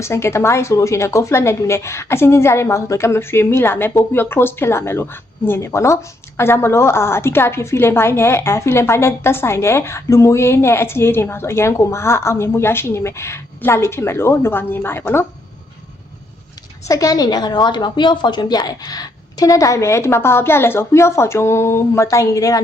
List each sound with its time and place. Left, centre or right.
0.0 s a woman's voice: left
16.9 s a woman's voice: left
22.0 s a woman's voice: left